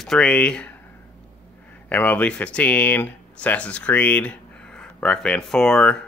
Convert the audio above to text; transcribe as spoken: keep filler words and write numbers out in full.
three, M L B fifteen, Assassin's Creed, Rock Band four.